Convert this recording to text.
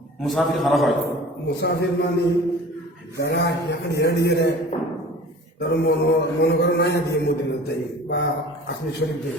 মুসাফির হারে হয়? মুসাফির মানে যারা হাঁডি হাঁডিয়েরে, ধরো মনে গরো আঁই আজিয়া মদিনাত যাই বা আজমির শরীফ যাই,